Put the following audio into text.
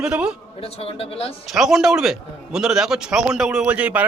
তবু? এটা 6 ঘন্টা প্লাস। 6 ঘন্টা উঠবে। বন্ধুরা দেখো, 6 ঘন্টা উঠবে বলছে এই।